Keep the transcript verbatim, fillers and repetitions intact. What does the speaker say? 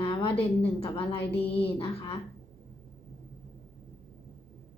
นะว่าเด่นหนึ่งกับอะไรดีนะคะ